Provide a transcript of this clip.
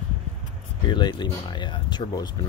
Here lately, my turbo's been